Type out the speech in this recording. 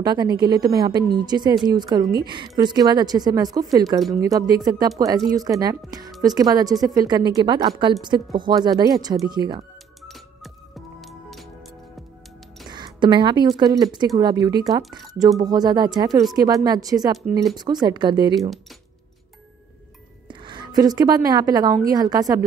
मोटा करने के लिए तो मैं यहाँ पे नीचे से ऐसे यूज़ करूँगी, फिर उसके बाद अच्छे से मैं इसको फिल कर दूँगी। तो आप देख सकते हैं आपको ऐसे यूज़ करना है। फिर उसके बाद अच्छे से फिल करने के बाद आपका लिपस्टिक बहुत ज़्यादा ही अच्छा दिखेगा। तो मैं यहाँ पे यूज़ कर रही हूँ लिपस्टिक हुडा ब्यूटी का, जो बहुत ज़्यादा अच्छा है। फिर उसके बाद मैं अच्छे से अपने लिप्स को सेट कर दे रही हूँ। फिर उसके बाद मैं यहाँ पे लगाऊंगी हल्का सा।